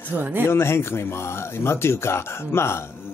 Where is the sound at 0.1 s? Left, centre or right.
Right.